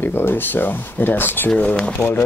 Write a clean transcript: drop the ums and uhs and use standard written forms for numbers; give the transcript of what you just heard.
So it has two holders.